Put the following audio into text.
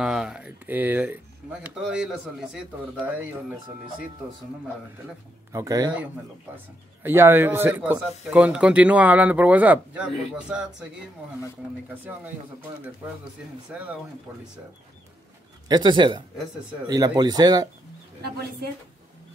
Más que todo ahí les solicito, ¿verdad? Ellos les solicito su número de teléfono. Ok. Y ellos me lo pasan. Ya continúan hablando por WhatsApp. Ya por WhatsApp seguimos en la comunicación, ellos se ponen de acuerdo si es en seda o es en poliseda. ¿Esto es seda? Este es seda. ¿Y la poliseda? La policía.